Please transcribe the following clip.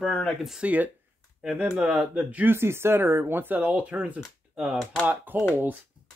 Burn, I can see it. And then the juicy center, once that all turns to hot coals,